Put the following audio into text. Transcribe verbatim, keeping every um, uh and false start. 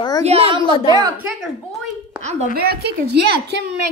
Yeah, I'm the barrel kickers, boy. I'm the barrel kickers. Yeah, cameraman.